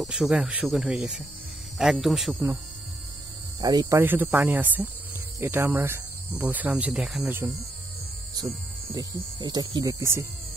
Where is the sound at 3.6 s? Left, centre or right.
Centre.